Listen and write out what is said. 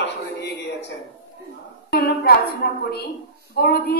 আসরে নিয়ে গিয়েছেন। জন্য প্রার্থনা করি। বড়দিন।